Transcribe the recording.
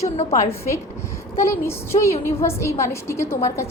জন্য পারফেক্ট, তাহলে নিশ্চয়ই ইউনিভার্স এই মানুষটিকে তোমার কাছে।